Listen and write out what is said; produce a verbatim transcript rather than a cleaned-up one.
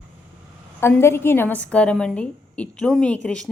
అందరికీ నమస్కారం అండి. ఇట్లు మీ కృష్ణ.